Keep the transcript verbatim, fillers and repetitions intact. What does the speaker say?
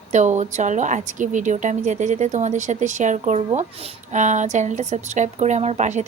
তো চলো, আজকে ভিডিওটা আমি যেতে যেতে তোমাদের সাথে শেয়ার করব। চ্যানেলটা সাবস্ক্রাইব করে আমার পাশে।